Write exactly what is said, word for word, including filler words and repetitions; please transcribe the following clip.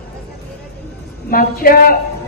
मागच्या.